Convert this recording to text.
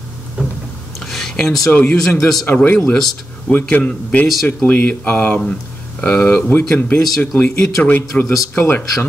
And so using this ArrayList, we can basically iterate through this collection.